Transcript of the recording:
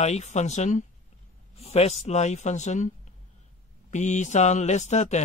Like function, flex like function, b sign less than.